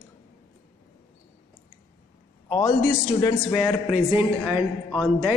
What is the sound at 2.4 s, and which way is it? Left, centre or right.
A man's voice, centre.